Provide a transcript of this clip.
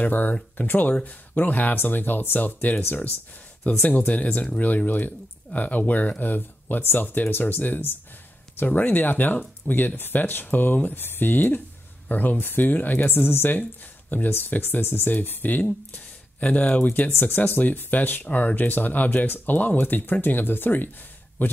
Of our controller, we don't have something called self DataSource. So the singleton isn't really, really aware of what self DataSource is. So running the app now, we get fetch home feed, or home food, I guess this is saying. Let me just fix this to say feed. And we get successfully fetched our JSON objects along with the printing of the three, which